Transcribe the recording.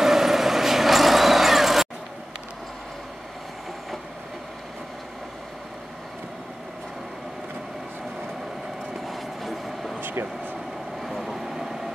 Hoş geldiniz. Sağ olun.